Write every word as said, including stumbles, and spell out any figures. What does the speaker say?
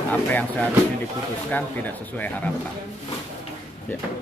Apa yang seharusnya diputuskan tidak sesuai harapan. Ya.